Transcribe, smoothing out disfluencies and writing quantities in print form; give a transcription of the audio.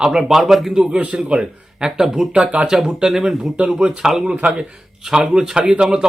আপনার বারবার কিন্তু কোয়েশ্চেন করেন। একটা ভুট্টা, কাঁচা ভুট্টা নেবেন, ভুট্টার উপরে ছালগুলো থাকে, ছালগুলো ছাড়িয়ে তো আমরা।